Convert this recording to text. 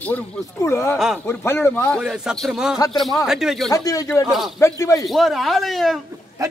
ஒரு ஸ்கூலோ, ஒரு பள்ளிக்கூடமா, ஒரு சத்திரமா கட்டி வைக்க வேண்டும். வெட்டி வை. ஒரு ஆலயம்.